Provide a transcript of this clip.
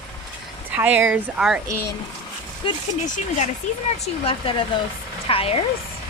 Tires are in good condition. We got a season or two left out of those tires.